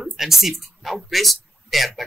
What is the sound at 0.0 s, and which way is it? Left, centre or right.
Speech, centre.